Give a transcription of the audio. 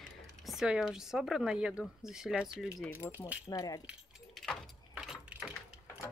Все, я уже собрана, еду заселять людей. Вот мой нарядик.